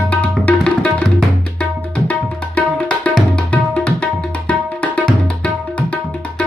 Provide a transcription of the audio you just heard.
(no speech)